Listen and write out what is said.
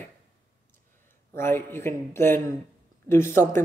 Right? You can then do something.